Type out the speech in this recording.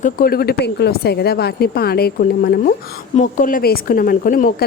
కోడిగుడ్డు పెంకులు వస్తాయి కదా, వాటిని పాడేయకుండా మనము మొక్కల్లో వేసుకున్నాం అనుకోండి, మొక్కలు.